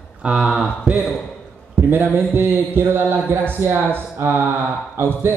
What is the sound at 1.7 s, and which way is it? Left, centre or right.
A man's voice, right.